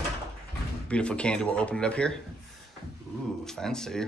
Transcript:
Beautiful candy. We'll open it up here. Ooh, fancy.